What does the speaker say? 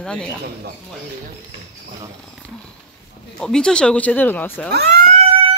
하네요. 민철 씨 얼굴 제대로 나왔어요.